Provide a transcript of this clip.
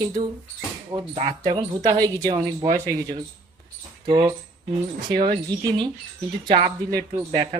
কিন্তু ওর দাঁতটা এখন ভূতা হয়ে গেছে, অনেক বয়স হয়ে গেছে, তো সেভাবে গিতিনি, কিন্তু চাপ দিলে একটু ব্যথা।